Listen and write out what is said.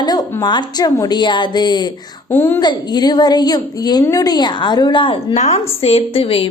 மாற்ற முடியாது. உங்கள் இருவரையும் என்னுடைய அருளால் நான் சேர்த்து.